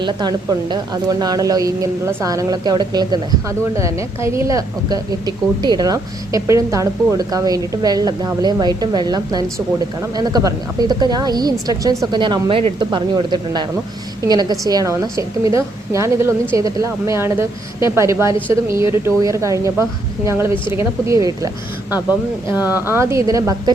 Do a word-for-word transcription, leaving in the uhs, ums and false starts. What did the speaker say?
തണുപ്പുണ്ട്, അതുകൊണ്ടാണല്ലോ ഇങ്ങനെയുള്ള സാധനങ്ങളൊക്കെ അവിടെ കിളുക്കുന്നത്. അതുകൊണ്ട് തന്നെ കരിയില ഒക്കെ വെട്ടിക്കൂട്ടിയിടണം, എപ്പോഴും തണുപ്പ് കൊടുക്കാൻ വേണ്ടിയിട്ട് വെള്ളം രാവിലെയും വൈകിട്ടും വെള്ളം നനച്ച് കൊടുക്കണം എന്നൊക്കെ പറഞ്ഞു. അപ്പോൾ ഇതൊക്കെ ഞാൻ ഈ ഇൻസ്ട്രക്ഷൻസൊക്കെ ഞാൻ അമ്മയുടെ അടുത്ത് പറഞ്ഞു കൊടുത്തിട്ടുണ്ടായിരുന്നു, ഇങ്ങനെയൊക്കെ ചെയ്യണമെന്ന്. ശരിക്കും ഇത് ഞാനിതിലൊന്നും ചെയ്തിട്ടില്ല, അമ്മയാണിത് ഞാൻ പരിപാലിച്ചതും ഈ ഒരു ടു ഇയർ കഴിഞ്ഞപ്പോൾ ഞങ്ങൾ വെച്ചിരിക്കുന്ന പുതിയ വീട്ടിൽ. അപ്പം ആദ്യം ഇതിനെ ബക്കറ്റ്.